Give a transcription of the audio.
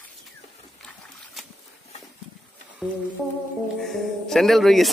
Sandal রয়ে গেছে।